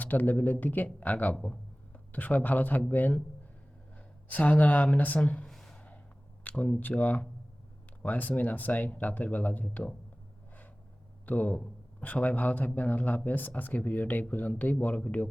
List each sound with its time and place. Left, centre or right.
0.0 s speech: left
2.1 s speech: left
3.9 s speech: left
5.5 s a sound: centre
6.4 s speech: left
11.3 s speech: left